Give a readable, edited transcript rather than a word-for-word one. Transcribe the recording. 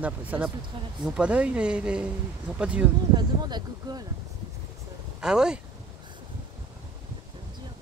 Ils n'ont pas d'œil, ils n'ont pas d'yeux. Non, bah, demande à Gogol. Ah ouais?